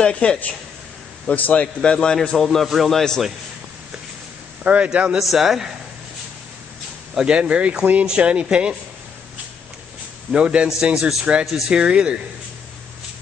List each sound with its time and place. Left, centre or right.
0.0 s a man's voice: centre
2.2 s a man's voice: centre
4.6 s speech: right
5.2 s a man's voice: centre
7.2 s speech: centre
10.3 s a man's voice: right; by 11.7 s centre
11.7 s speech: centre